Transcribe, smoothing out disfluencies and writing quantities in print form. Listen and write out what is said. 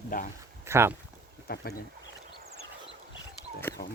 ดา ครับ ตัดไปเนี่ย แต่เขา